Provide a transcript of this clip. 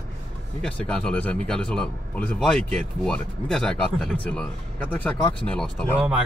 Mikäs se kanssa oli se, mikä oli sulla, oli se Vaikeat vuodet? Mitä sä kattelit silloin? Katsoitko sä 24 vai? Joo, mä.